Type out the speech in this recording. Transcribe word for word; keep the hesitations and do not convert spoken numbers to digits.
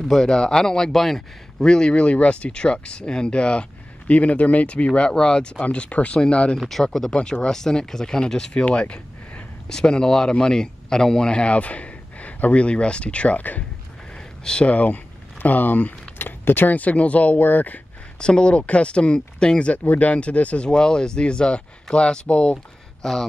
But uh, I don't like buying really, really rusty trucks. And uh, even if they're made to be rat rods, I'm just personally not into truck with a bunch of rust in it, because I kind of just feel like spending a lot of money. I don't want to have a really rusty truck. So um, the turn signals all work. Some of the little custom things that were done to this as well is these uh, glass bowl um,